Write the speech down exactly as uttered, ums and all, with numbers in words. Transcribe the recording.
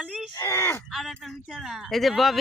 আর একটা বিছানা। এই যে ববি।